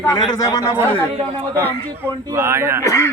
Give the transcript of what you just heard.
Collector साहेबांना बोलू दे. ठेवण्यामध्ये आमची कोणती हरकत नाही.